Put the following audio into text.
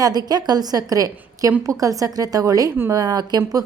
ಅದಕ್ಕೆ ಕಲ್ಸಕ್ಕರೆ, ಕೆಂಪು ಕಲ್ಸಕ್ಕರೆ ತಗೊಳ್ಳಿ. ಕೆಂಪು.